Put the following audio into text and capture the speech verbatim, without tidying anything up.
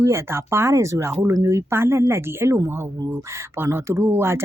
ရဲ့အသားပါးတယ်ဆိုတာဟိုလိုမျိုးကြီးပါးလက်လက်ကြီးအဲ့လိုမဟုတ်ဘူးပေါ့နော်။သူတို့က။